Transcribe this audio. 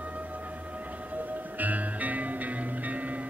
(no speech)